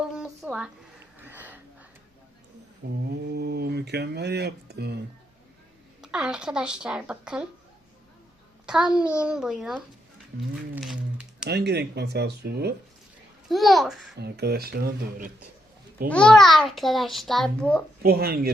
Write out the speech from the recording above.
Olması var. Oo, mükemmel yaptın. Arkadaşlar bakın. Tam benim boyum. Hangi renk masal su bu? Mor. Arkadaşlarına da öğret. Bu mu? Mor arkadaşlar bu. Bu hangi